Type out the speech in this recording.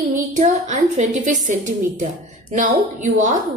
Meter and 25 centimeter. Now you are